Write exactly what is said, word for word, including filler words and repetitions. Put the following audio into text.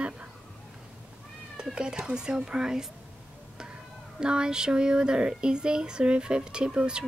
To get wholesale price. Now I show you the easy three fifty boost.